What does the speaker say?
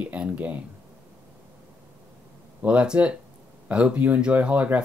End game. Well, that's it. I hope you enjoy holographic.